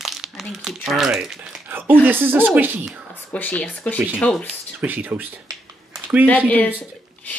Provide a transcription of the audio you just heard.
I didn't keep track. All right. Oh, this is a squishy. A squishy toast. Squishy toast. Squishy That is toast.